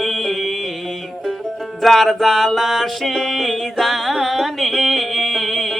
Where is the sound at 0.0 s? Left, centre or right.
Centre.